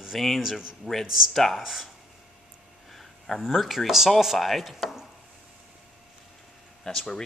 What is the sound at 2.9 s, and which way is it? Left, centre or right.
Speech, centre.